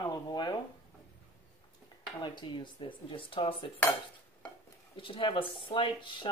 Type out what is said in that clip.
Olive oil. I like to use this and just toss it first. It should have a slight shine.